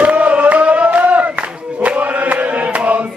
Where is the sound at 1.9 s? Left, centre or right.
Right.